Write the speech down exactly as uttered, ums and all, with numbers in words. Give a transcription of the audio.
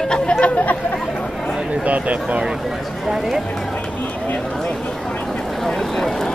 They thought that far. Is that it?